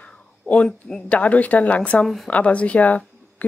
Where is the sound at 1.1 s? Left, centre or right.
Left.